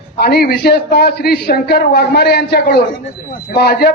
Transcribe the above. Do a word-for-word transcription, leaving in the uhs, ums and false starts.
आणि विशेषतः श्री शंकर वाघमारे यांच्याकडून भाजप.